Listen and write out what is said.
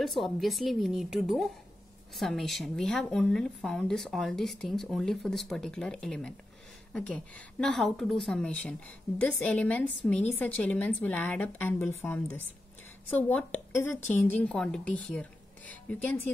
So obviously we need to do summation. We have only found this all these things only for this particular element. Okay, now how to do summation? This elements, many such elements will add up and will form this. So what is a changing quantity here? You can see.